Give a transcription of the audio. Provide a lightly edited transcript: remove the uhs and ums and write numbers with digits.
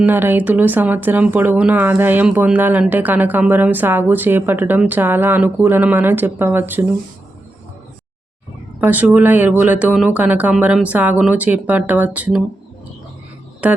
రైతులు సంవత్సరం పొడవునా ఆదాయం పొందాలంటే కనకాంబరం సాగు చేపట్టడం చాలా అనుకూలమని చెప్పవచ్చును. పశువుల ఎరువులతోనూ కనకాంబరం సాగును చేపట్టవచ్చును.